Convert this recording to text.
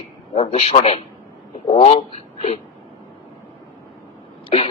মন দিয়ে শোনেন। ও।